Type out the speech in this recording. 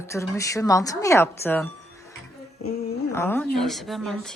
Durmuşsun. Mantı mı yaptın? Aa, neyse, ben mantı.